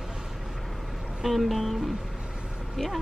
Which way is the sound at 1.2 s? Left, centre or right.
Centre.